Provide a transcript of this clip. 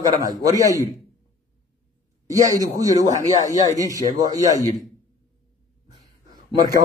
Garanayo. War yaa yidhi? Yaa idinku yidhi waxan? Yaa idin sheego? Yaa yidhi? Marka.